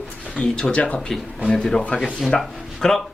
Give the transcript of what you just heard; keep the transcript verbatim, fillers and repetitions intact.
이 조지아 커피 보내드리도록 하겠습니다. 그럼.